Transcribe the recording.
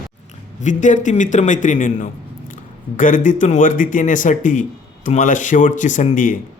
विद्यार्थी मित्रमैत्रिणींनो, गर्दीतून वर्दीत येण्यासाठी तुम्हाला शेवटची संधी आहे.